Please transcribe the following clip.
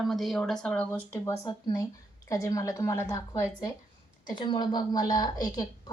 मध्ये एवढ्या सगळ्या गोष्टी बसत नाही का जे मला तुम्हाला दाखवायचं आहे. त्याच्यामुळं मग मला एक एक.